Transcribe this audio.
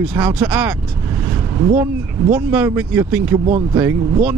How to act. One moment you're thinking one thing, one